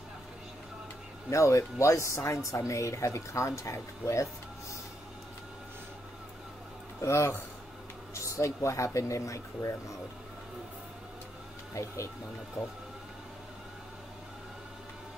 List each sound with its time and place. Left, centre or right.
1.3 s speech: left
7.0 s speech: left
8.1 s speech: left
11.7 s speech: left